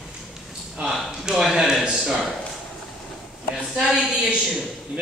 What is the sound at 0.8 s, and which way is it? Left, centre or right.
A man's voice, centre.